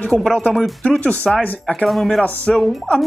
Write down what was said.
Comprar o tamanho true to size, aquela numeração, a